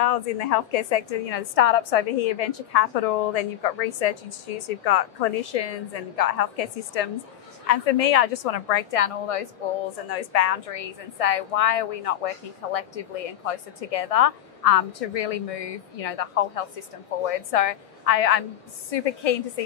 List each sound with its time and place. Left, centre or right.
0.0 s a woman's voice: left